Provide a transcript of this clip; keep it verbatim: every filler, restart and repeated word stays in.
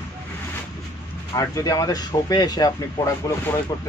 আর যদি আমাদের শপে এসে আপনি প্রোডাক্টগুলো ক্রয় করতে